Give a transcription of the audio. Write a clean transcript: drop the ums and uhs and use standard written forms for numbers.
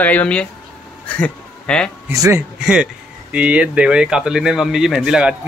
लगाई मम्मी है इसमें ये देखो, ये कातली ने मम्मी की मेहंदी लगा दी।